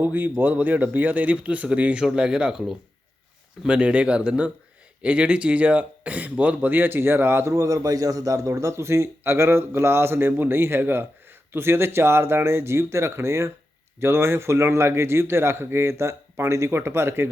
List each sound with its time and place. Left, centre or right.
0.0 s speech: right; by 2.7 s centre
3.6 s speech: centre; by 7.5 s right
7.5 s a man's voice: right